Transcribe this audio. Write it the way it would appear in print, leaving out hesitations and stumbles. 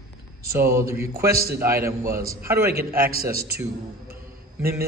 So the requested item was, how do I get access to